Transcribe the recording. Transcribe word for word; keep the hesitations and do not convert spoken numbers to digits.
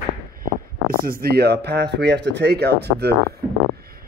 This is the uh, path we have to take out to the